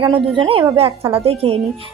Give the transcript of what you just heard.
কেন দুজনে এভাবে এক থালাতেই খেয়ে নিই।